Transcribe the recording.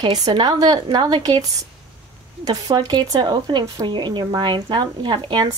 Okay, so now the gates, the floodgates are opening for you in your mind. Now you have